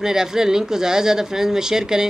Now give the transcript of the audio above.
अपने referral link को ज़्यादा से ज़्यादा फ्रेंड्स में शेयर करें।